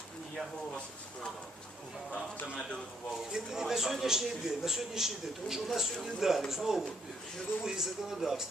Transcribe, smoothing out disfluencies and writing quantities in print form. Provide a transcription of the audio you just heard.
Ні, я голова сільської ради. Так, це мене делегував. І на сьогоднішній день, тому що у нас сьогодні далі знову недолугі законодавства.